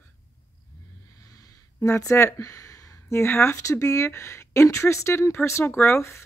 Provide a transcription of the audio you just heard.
And that's it. You have to be interested in personal growth.